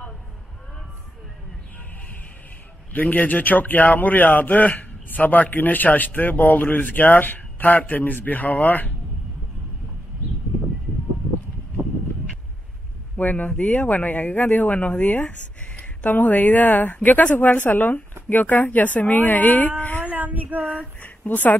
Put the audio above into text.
Dün gece çok yağmur yağdı. Sabah güneş açtı, bol rüzgar, tertemiz bir hava. Buenos días. Bueno, ya Gökhan dijo buenos días. Estamos de ida. Gökhan se fue al salón. Gökhan, Yasemin ahí. Hola amigos.